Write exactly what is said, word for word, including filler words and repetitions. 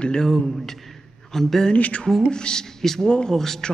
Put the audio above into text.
Glowed. On burnished hoofs his war-horse trod.